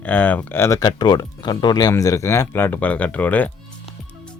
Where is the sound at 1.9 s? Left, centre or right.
Left.